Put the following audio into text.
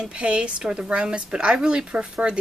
Paste or the Roma's, but I really prefer the